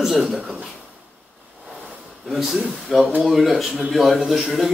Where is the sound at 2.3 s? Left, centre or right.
Centre.